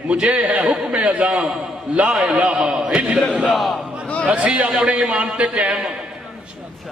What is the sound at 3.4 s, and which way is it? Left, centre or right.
Speech, centre.